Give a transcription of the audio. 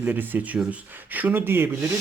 Seçiyoruz. Şunu diyebiliriz.